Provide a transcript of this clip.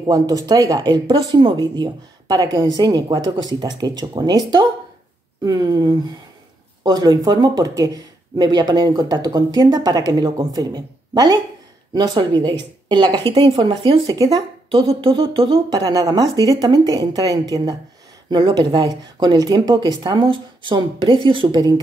Cuanto os traiga el próximo vídeo para que os enseñe cuatro cositas que he hecho con esto, os lo informo porque me voy a poner en contacto con tienda para que me lo confirmen, ¿vale? No os olvidéis, en la cajita de información se queda todo, todo, todo para nada más directamente entrar en tienda. No os lo perdáis, con el tiempo que estamos son precios súper increíbles.